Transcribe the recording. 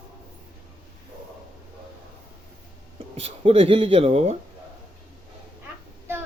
সরে গেলি কেন বাবা? একটা।